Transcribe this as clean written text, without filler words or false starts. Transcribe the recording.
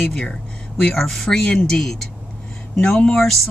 We are free indeed. No more.